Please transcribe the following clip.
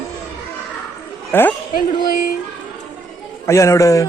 ഏ? എങ്ങോട്ട് പോയി? അയ്യാനോട്.